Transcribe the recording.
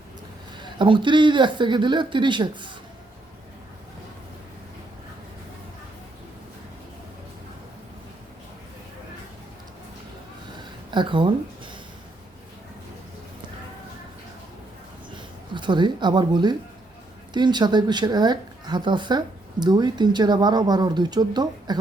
এবং 30 এক্স থেকে দিলে 30 এক্স। এখন সরি আবার বলি, 3 7 21-এর 1, হাতে আছে 2, 3 4 12, 12 আর 2 14। এখন।